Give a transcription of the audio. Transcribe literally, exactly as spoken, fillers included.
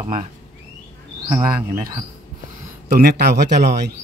ออกมา ข้างล่างเห็นไหมครับ ตรงนี้เตาเขาจะลอย